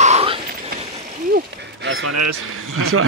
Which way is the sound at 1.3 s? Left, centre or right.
Right.